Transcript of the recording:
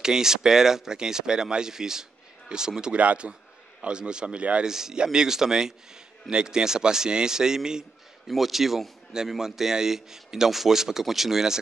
Para quem espera é mais difícil. Eu sou muito grato aos meus familiares e amigos também, né, que têm essa paciência e me motivam, né, me mantêm aí, me dão força para que eu continue nessa.